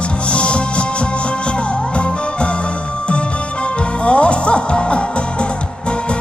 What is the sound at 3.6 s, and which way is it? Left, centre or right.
Music, left.